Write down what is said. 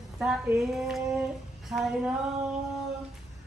จ้าเอ ใครเนาะ